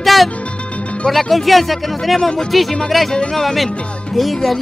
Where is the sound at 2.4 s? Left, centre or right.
Centre.